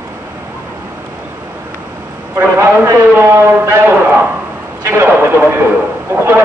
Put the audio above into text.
これ完成の大悟さん、チェックは持ってますけど、ここまで。